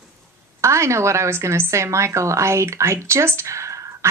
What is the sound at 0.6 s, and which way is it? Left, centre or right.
A woman's voice, right.